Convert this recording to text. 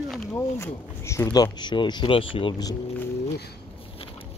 Ne oldu? Şurada, şurası yol bizim.